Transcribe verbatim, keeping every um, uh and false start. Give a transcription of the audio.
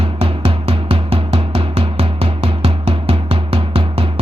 (no speech)